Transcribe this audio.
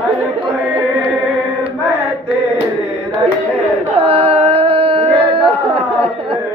पर मैं तेरे रखता।